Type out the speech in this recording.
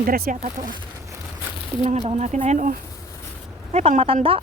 Dress yata to eh. Tignan nga daw natin. Ayan oh. Ay, pang matanda.